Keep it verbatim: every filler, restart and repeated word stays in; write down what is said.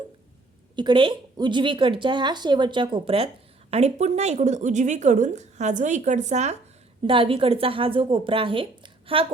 इकडे उजवीकडच्या ह्या शेवटच्या कोपऱ्यात आणि पुन्हा इकडून उजवीकडून हा जो इकडचा डावीकडचा हा जो कोपरा आहे हा.